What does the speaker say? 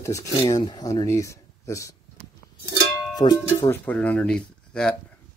This can underneath this. First put it underneath that.